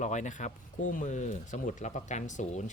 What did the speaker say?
ร้อยนะครับ คู่มือสมุดรับประกันศูนย์